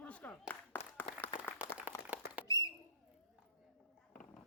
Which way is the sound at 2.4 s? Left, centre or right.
Left.